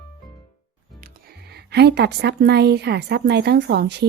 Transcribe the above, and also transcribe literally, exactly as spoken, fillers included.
ให้ตัดซับในค่ะ ซับในทั้งสองชิ้น